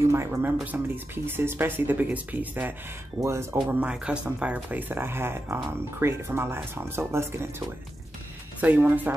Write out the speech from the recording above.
You might remember some of these pieces, especially the biggest piece that was over my custom fireplace that I had created for my last home. So let's get into it. So you want to start